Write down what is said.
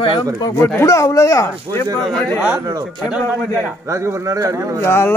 ఎప్పుడు అవలయ్యా.